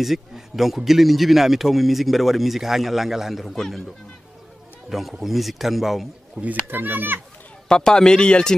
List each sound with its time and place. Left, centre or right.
0.0 s a man's voice: centre
3.4 s a man's voice: centre
6.7 s speech: right
7.6 s speech: centre